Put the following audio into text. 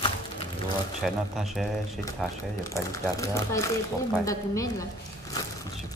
Rồi chạy nó ta sẽ thả sẽ giờ phải đi chặt ra. Phải.